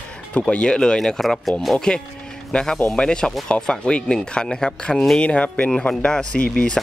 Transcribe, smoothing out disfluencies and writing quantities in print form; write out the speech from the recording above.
ถูกกว่าเยอะเลยนะครับผมโอเค นะครับผมไปในช็อปก็ขอฝากไว้อีกหนึ่งคันนะครับ คันนี้นะครับเป็น Honda CB